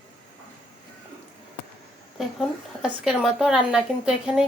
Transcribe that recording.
দেখুন আজকের মতো রান্না কিন্তু এখানেই।